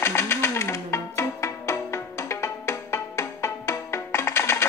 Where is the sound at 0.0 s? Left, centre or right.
Left.